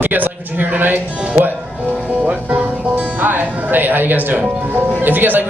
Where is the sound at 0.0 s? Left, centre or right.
Right.